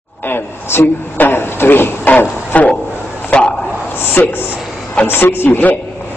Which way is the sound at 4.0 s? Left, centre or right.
Left.